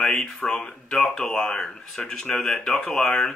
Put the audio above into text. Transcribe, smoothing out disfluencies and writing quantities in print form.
Made from ductile iron. So just know that ductile iron.